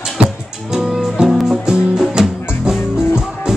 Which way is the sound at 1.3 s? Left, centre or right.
Centre.